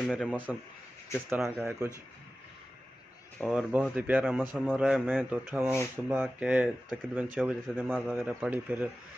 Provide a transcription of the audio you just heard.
मेरे मौसम किस तरह का है कुछ, और बहुत ही प्यारा मौसम हो रहा है। मैं तो उठा हुआ हूँ सुबह के तकरीबन 6 बजे से, नमाज़ वगैरह पढ़ी, फिर।